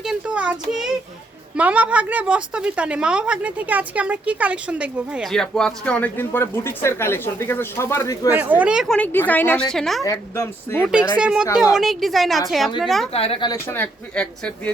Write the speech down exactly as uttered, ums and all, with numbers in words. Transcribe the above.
কিন্তু আছি মামা ভাগ্নে বস্ত্রবিতানে। মামা ভাগ্নে থেকে আজকে আমরা কি কালেকশন দেখবো ভাইয়া? জি আপু, আজকে অনেকদিন পরে বুটিক্স এর কালেকশন, ঠিক আছে, সবার রিকোয়েস্ট। মানে অনেক অনেক ডিজাইন আসছে না? একদম। বুটিক্স এর মধ্যে অনেক ডিজাইন আছে। আপনারা কায়রা কালেকশন এক এক সেট দিয়ে।